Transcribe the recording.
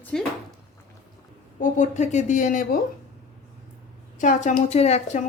ওপর থেকে দিয়ে নেব চা চামচের 1 চামচ।